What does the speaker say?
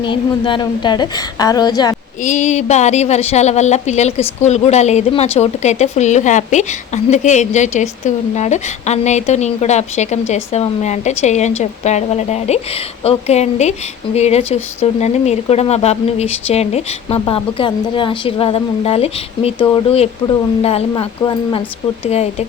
నేను ముందు అని ఉంటాడు. ఆ రోజు ఈ భారీ వర్షాల వల్ల పిల్లలకి స్కూల్ కూడా లేదు. మా చోటుకైతే ఫుల్ హ్యాపీ, అందుకే ఎంజాయ్ చేస్తూ ఉన్నాడు. అన్నయ్యతో నేను కూడా అభిషేకం చేస్తా మమ్మీ అంటే చెయ్యని చెప్పాడు వాళ్ళ డాడీ. ఓకే అండి, వీడియో చూస్తుండండి. మీరు కూడా మా బాబుని విష్ చేయండి. మా బాబుకి అందరి ఆశీర్వాదం ఉండాలి, మీ తోడు ఎప్పుడు ఉండాలి మాకు అని మనస్ఫూర్తిగా అయితే.